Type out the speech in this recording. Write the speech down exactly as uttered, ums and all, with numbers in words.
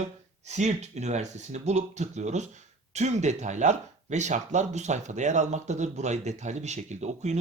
Siirt Üniversitesi'ni bulup tıklıyoruz. Tüm detaylar ve şartlar bu sayfada yer almaktadır. Burayı detaylı bir şekilde okuyunuz.